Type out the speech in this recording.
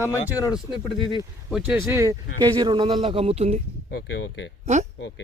మంచిగా నడుస్తుంది. ఇప్పుడు ఇది వచ్చేసి కేజీ 200 దాకా అమ్ముతుంది. Okay okay. ఆ? ఓకే.